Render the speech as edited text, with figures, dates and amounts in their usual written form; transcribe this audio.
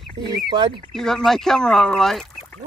You got my camera right.